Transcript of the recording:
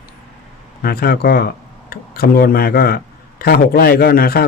นาข้าวก็ คำนวณมาก็ถ้า 6 ไร่ก็นาข้าว